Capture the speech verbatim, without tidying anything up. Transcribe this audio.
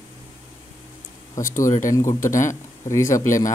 First ஒரு ten கொடுத்துட்டேன். Resupply.